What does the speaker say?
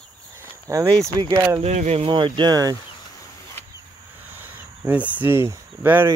At least we got a little bit more done. Let's see. Battery.